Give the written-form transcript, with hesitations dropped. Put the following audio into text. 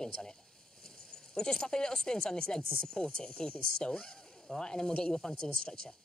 Splint on it. We'll just pop a little splint on this leg to support it and keep it still, all right? And then we'll get you up onto the stretcher.